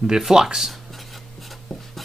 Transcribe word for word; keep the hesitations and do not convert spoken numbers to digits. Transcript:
the flux.